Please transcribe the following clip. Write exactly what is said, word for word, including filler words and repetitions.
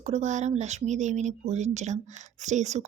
శుక్రవారం లక్ష్మీదేవిని పూజించడం, శ్రీ.